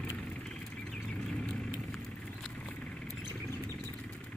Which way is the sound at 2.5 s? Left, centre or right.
Centre.